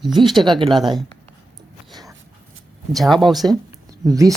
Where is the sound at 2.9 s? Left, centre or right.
Centre.